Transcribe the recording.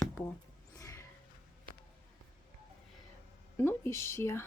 Ну і ще.